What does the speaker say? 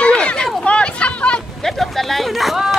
Get off the line.